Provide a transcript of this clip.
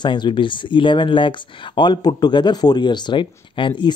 Science will be 11 lakhs, all put together 4 years, right? And